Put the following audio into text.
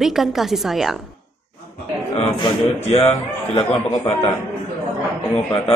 Berikan kasih sayang. Selanjutnya dia dilakukan pengobatan.